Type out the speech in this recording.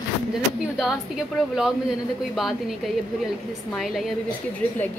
जन्नत इतनी उदास थी कि पूरे व्लॉग में जन्नत ने कोई बात ही नहीं करी। अभी थोड़ी हल्की सी स्माइल आई, अभी भी इसकी ड्रिप लगी।